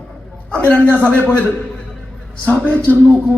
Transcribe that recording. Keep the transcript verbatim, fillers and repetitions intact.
അങ്ങനെയാണ് ഞാൻ സഭയിൽ പോയത്. സഭയിൽ ചെന്ന് നോക്കുമ്പോൾ.